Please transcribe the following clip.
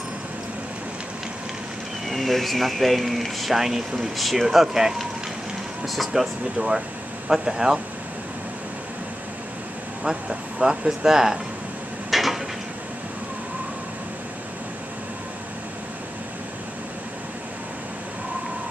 And there's nothing shiny for me to shoot. Okay. Let's just go through the door. What the hell? What the fuck was that?